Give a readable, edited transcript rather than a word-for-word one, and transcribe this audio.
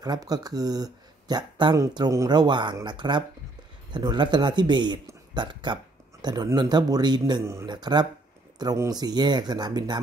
ครับก็คือจะตั้งตรงระหว่างนะครับ ถนนรัตนาธิเบศร์ตัดกับถนนนนทบุรี1นะครับ ตรงสี่แยกสนามบินน้ำ